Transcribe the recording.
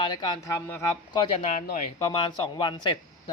ในการทำนะครับ ก็จะนานหน่อยประมาณ 2 วันเสร็จ